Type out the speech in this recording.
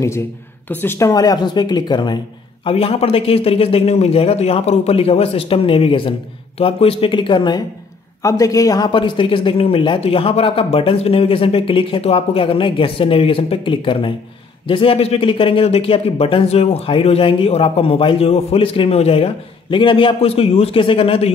नीचे, तो सिस्टम वाले ऑप्शन पे क्लिक करना है। अब यहाँ पर देखिए इस तरीके से देखने को मिल जाएगा। तो यहाँ पर ऊपर लिखा हुआ है सिस्टम नेविगेशन, तो आपको इस पर क्लिक करना है। अब देखिए यहाँ पर इस तरीके से देखने को मिल रहा है। तो यहाँ पर आपका बटन्स पे नेविगेशन पे क्लिक है, तो आपको क्या करना है, गेस्चर नेविगेशन पे क्लिक करना है। जैसे आप इस पर क्लिक करेंगे तो देखिए आपकी बटन्स जो है वो हाइड हो जाएंगी और आपका मोबाइल जो है वो फुल स्क्रीन में हो जाएगा। लेकिन अभी आपको इसको यूज़ कैसे करना है, तो